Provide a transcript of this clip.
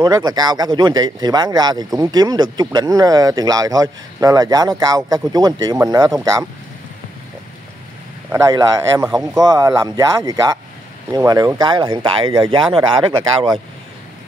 Nó rất là cao các cô chú anh chị, thì bán ra thì cũng kiếm được chút đỉnh tiền lời thôi, nên là giá nó cao, các cô chú anh chị mình thông cảm. Ở đây là em không có làm giá gì cả, nhưng mà điều cái là hiện tại giờ giá nó đã rất là cao rồi.